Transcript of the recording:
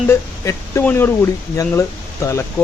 8 മണിയോടുകൂടി ഞങ്ങൾ തലക്കോട്.